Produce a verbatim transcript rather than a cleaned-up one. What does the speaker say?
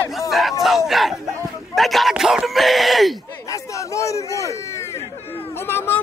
You said talk that. They gotta come to me. That's the anointed one. On my mama.